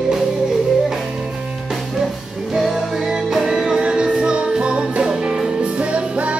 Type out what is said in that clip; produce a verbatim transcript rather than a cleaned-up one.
Every day when the sun comes up, step.